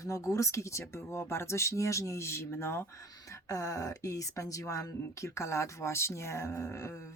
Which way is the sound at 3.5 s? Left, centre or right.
Left.